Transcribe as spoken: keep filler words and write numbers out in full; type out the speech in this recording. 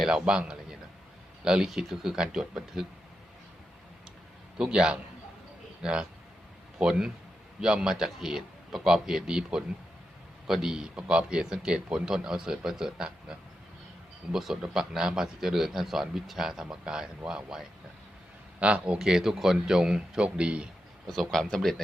เราบ้างอะไรเงี้ยนะ แล้วลิขิตก็คือการจดบันทึก ทุกอย่าง นะ ผลย่อมมาจากเหตุ ประกอบเหตุดีผล ก็ดีประกอบเหตุสังเกตผลทนเอาเสริฐประเสริฐนักนะ บทสดปักน้ำภาษีเจริญท่านสอนวิชาธรรมกายท่านว่าไว้นะ อ่ะโอเค ทุกคนจงโชคดีประสบความสำเร็จใน